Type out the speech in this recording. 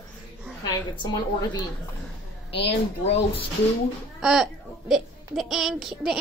Hi, did someone order the Anbro Spoo? The.